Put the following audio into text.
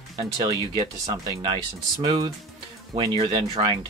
until you get to something nice and smooth. When you're then trying